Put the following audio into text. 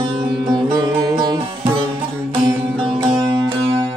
Sevdiğim.